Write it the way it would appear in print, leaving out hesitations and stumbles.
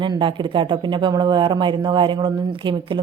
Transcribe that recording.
ഉണ്ടാക്കിയെടുക്കാം കേട്ടോ. പിന്നെ ഇപ്പോൾ നമ്മൾ വേറെ മരുന്നോ കാര്യങ്ങളൊന്നും കെമിക്കലൊന്നും.